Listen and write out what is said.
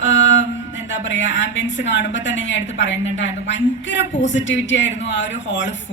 എന്താ പറയുക, ആംബിയൻസ് കാണുമ്പോൾ തന്നെ ഞാൻ എടുത്ത് പറയുന്നുണ്ടായിരുന്നു, ഭയങ്കര പോസിറ്റിവിറ്റി ആയിരുന്നു ആ ഒരു ഹാള്.